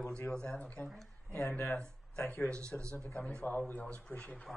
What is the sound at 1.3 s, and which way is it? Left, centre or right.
Speech, left.